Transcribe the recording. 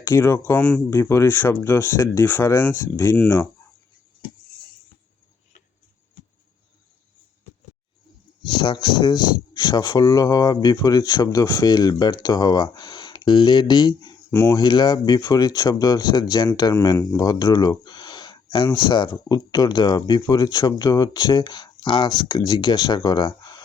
একই রকম বিপরীত শব্দ হচ্ছে ডিফারেন্স, ভিন্ন। সাকসেস, সাফল্য হওয়া, বিপরীত শব্দ ফেল, ব্যর্থ হওয়া। লেডি, মহিলা, বিপরীত শব্দ হচ্ছে জেন্টালম্যান, ভদ্রলোক। অ্যান্সার, উত্তর দেওয়া, বিপরীত শব্দ হচ্ছে আস্ক, জিজ্ঞাসা করা।